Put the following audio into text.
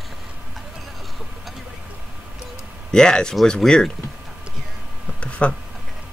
I don't know. Are you right? Yeah, it was weird. What the fuck?